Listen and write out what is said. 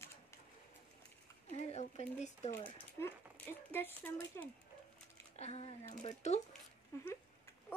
I'll open this door. That's number 10. Ah, number 2? Mm-hmm.